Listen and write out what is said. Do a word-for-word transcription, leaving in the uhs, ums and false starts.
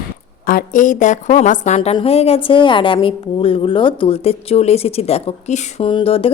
আর এই দেখো আমার স্নান টান হয়ে গেছে, আর আমি ফুলগুলো তুলতে চলে এসেছি। দেখো কি সুন্দর, দেখো।